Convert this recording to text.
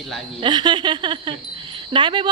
หลายปี ไหนไป